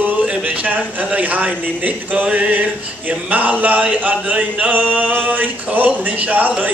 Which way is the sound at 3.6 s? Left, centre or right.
Right.